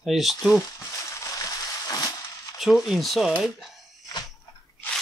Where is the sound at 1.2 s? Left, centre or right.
Left.